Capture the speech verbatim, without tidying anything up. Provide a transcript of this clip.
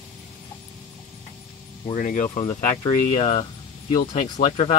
We're gonna go from the factory uh, fuel tank selector valve.